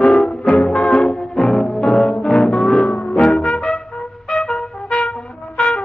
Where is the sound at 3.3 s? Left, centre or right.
Centre.